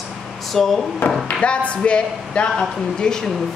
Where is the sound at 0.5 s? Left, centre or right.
Centre.